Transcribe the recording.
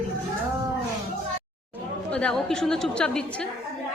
ও দেখো কি সুন্দর চুপচাপ দিচ্ছে।